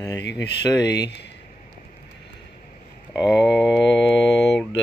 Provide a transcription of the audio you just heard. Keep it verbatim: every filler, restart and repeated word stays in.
As you can see, all